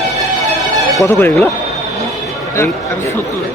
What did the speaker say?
কত করে এগুলো? 170।